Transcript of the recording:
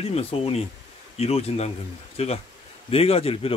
빌리면 소원이 이루어진다는 겁니다. 제가 네 가지를 빌어.